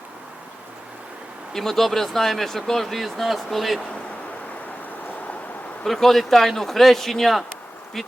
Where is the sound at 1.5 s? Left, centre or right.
Centre.